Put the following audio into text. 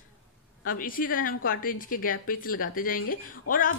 अब इसी तरह हम 1/4 इंच के गैप पे लगाते जाएंगे और आप।